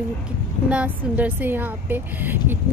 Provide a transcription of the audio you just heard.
कितना सुंदर से यहाँ पे।